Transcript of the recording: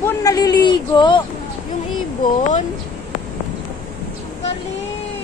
Ibon naliligo. Yung ibon. Ang galing.